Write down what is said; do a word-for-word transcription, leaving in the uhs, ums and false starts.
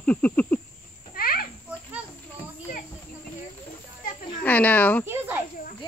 Look how small he is just compared to Stepping on. I know. He was like.